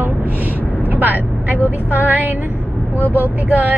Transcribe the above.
But I will be fine. We'll both be good.